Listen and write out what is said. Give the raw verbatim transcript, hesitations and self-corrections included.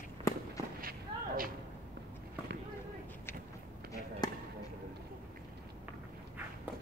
Nice, nice, nice.